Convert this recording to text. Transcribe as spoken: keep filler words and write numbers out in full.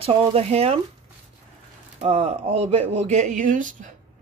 That's all the ham. Uh, all of it will get used.